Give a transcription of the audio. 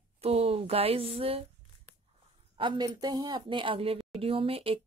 तो गाइज अब मिलते हैं अपने अगले वीडियो में एक।